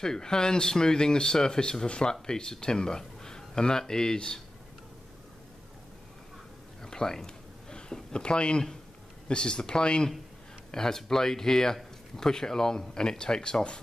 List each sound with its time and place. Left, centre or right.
0.0 s speech: centre
6.8 s a sound: centre
9.3 s speech: centre